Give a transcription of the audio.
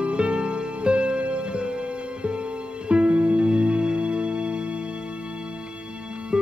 (no speech)